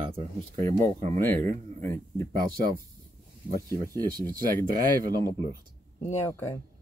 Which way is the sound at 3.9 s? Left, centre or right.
Centre.